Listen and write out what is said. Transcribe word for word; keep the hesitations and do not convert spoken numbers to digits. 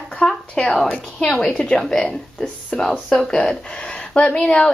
Cocktail. I can't wait to jump in. This smells so good. Let me know.